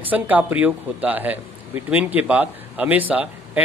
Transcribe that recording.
का प्रयोग होता है। बिटवीन के बाद हमेशा।